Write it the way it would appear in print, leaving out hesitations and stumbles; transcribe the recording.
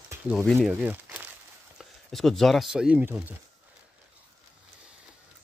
धोबिनी हो कि यो। यसको जरा सही मिठो हुन्छ।